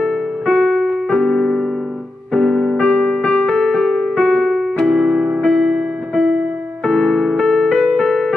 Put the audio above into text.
(no speech)